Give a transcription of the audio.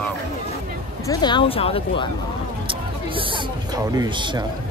你觉得等一下会想要再过来吗？考虑一下。